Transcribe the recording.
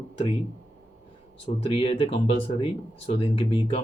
3. So 3 అయితే compulsory. So దీనికి BCom.